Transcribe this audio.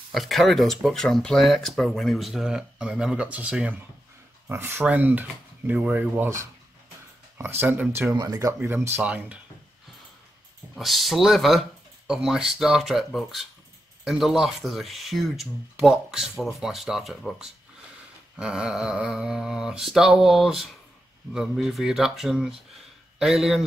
I'd carried those books around Play Expo when he was there, and I never got to see him. My friend knew where he was. I sent them to him and he got me them signed. A sliver of my Star Trek books. In the loft there's a huge box full of my Star Trek books. Star Wars, the movie adaptations, Aliens.